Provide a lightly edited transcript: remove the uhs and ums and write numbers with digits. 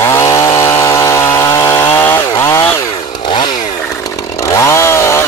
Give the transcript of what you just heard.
(no speech)